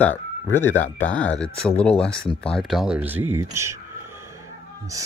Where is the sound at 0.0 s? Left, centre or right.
Centre.